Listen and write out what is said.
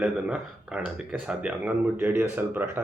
ಒಳ್ಳೆಯದನ್ನು ಕಾಣೋದಕ್ಕೆ ಸಾಧ್ಯ. ಹಂಗನ್ಬಿಟ್ಟು JDSಲ್ಲಿ ಭ್ರಷ್ಟಾಚಾರ.